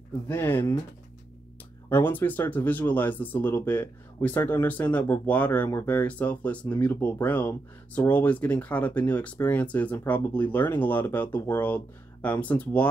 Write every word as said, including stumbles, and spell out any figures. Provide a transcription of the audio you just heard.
Then, or once we start to visualize this a little bit, we start to understand that we're water and we're very selfless in the mutable realm. So we're always getting caught up in new experiences and probably learning a lot about the world. Um, since water